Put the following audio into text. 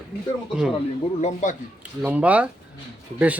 উটের মতো সরালি গরু লম্বা কি? লম্বা বেশ।